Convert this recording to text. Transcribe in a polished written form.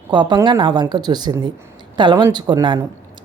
కోపంగా నా వంక చూసింది. తల వంచుకున్నాను.